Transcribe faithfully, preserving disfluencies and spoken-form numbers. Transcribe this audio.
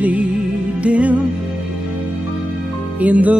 Dim in the